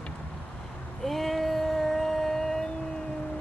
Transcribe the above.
In.